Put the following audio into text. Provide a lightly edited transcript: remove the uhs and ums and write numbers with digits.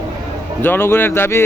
জনগণের দাবি।